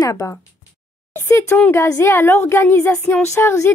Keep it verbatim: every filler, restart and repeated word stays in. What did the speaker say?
Annaba. Il s'est engagé à l'organisation chargée.